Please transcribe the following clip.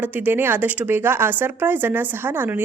ಮಾಡುತ್ತಿದ್ದೇನೆ. ಆದಷ್ಟು ಬೇಗ ಆ ಸರ್ಪ್ರೈಸ್ ಅನ್ನ ಸಹ ನಾನು.